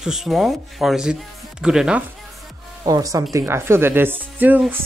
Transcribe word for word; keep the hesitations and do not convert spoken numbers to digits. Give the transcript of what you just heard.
Too small, or is it good enough or something? I feel that there's still